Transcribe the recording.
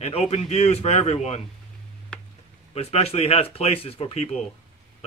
And open views for everyone. But especially it has places for people.